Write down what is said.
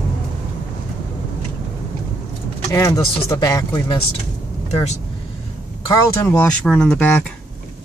And this was the back we missed. There's Carlton Washburn in the back.